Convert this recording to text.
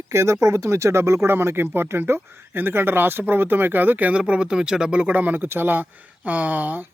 కేంద్ర ప్రభుత్వం ఇచ్చే డబ్బులు కూడా మనకి ఇంపార్టెంట్. ఎందుకంటే రాష్ట్ర ప్రభుత్వమే కాదు, కేంద్ర ప్రభుత్వం ఇచ్చే డబ్బులు కూడా మనకు చాలా.